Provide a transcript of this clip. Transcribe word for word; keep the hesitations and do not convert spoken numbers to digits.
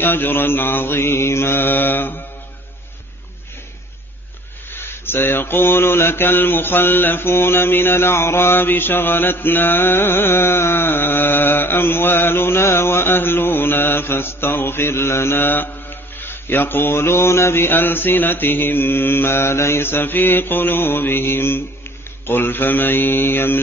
أجرا عظيما. سيقول لك المخلفون من الأعراب شغلتنا أموالنا وأهلنا فاستغفر لنا. يقولون بألسنتهم ما ليس في قلوبهم. قل فمن يملك.